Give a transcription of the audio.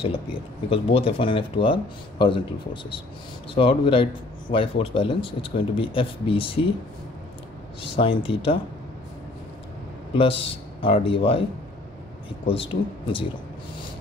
Will appear because both F1 and F2 are horizontal forces. So how do we write Y force balance? It's going to be FBC sine theta plus RDY equals to 0.